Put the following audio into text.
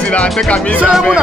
Say take am easy. Say muna.